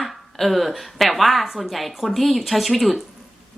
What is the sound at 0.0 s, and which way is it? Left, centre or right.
Speech, centre.